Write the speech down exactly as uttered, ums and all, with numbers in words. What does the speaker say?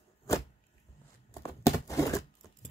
(no speech)